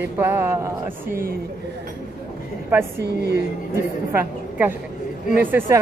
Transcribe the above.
Pas si, enfin, nécessaire.